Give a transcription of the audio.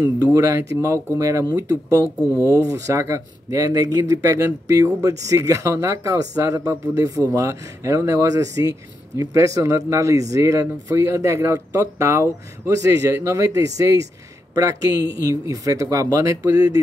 Dura, a gente mal comia, era muito pão com ovo, saca? Né? Neguinho de pegando piúba de cigarro na calçada para poder fumar. Era um negócio assim impressionante na liseira, não foi underground total. Ou seja, em 96, para quem enfrenta com a banda, a gente poderia